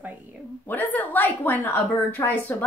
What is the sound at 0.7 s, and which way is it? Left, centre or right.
A woman's voice, left.